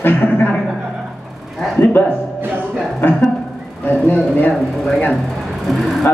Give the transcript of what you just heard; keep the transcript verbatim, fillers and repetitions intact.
Ini bass. Ya, bukan. Ini ini yang gorengan.